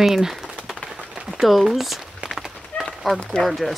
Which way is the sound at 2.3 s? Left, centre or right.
Centre.